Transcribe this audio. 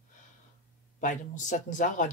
Beide musterten Sarah.